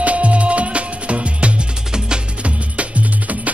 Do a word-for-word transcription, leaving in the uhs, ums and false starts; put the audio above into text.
(no speech)